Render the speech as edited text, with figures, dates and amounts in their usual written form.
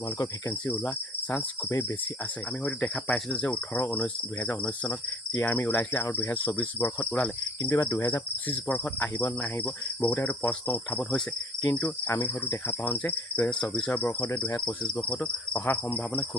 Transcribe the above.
তোমালোকৰ ভেকেঞ্চি ওলোৱা চান্স খুবেই বেছি আছে। আমি হয়তো দেখা পাইছিলোঁ যে 18, 19, 2019 চনত টি আৰ্মি ওলাইছিলে আৰু 2024 বৰ্ষত ওলালে। কিন্তু এইবাৰ 2025 বৰ্ষত আহিব নাহিব, বহুতে হয়তো প্ৰশ্ন উত্থাপন হৈছে। কিন্তু আমি হয়তো দেখা পাওঁ যে 2024ৰ বৰ্ষতে 2025 বৰ্ষতো অহাৰ সম্ভাৱনা খুব।